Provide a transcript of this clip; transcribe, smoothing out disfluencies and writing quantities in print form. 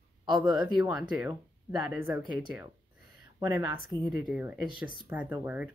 Although if you want to, that is okay too. What I'm asking you to do is just spread the word.